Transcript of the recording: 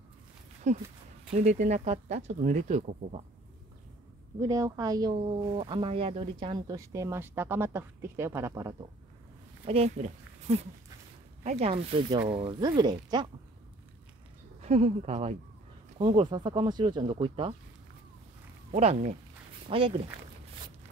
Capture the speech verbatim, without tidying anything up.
濡れてなかった？ちょっと濡れとよ、ここが。グレおはよう。雨宿りちゃんとしてましたか？また降ってきたよ、パラパラと。おいで、グレ。はい、ジャンプ上手、グレちゃん。かわいい。この頃、笹かましろちゃんどこ行った？おらんね。おいで、グレ。